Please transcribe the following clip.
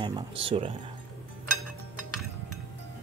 Memang surah.